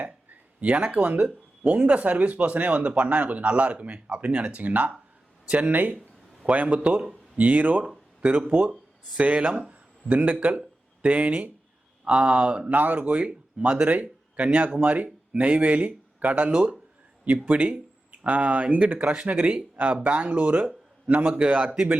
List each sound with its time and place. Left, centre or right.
0.6 s a man's voice: right
9.6 s a sound: right
11.0 s speech: right
16.5 s speech: centre